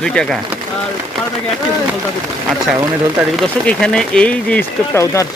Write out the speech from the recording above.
2 টাকা। আর পার ব্যাগে 1 কেজি ধলতা দিব। আচ্ছা, উনি ধলতা দিবে। দর্শক, এখানে এই যে স্টোভটা ওনার।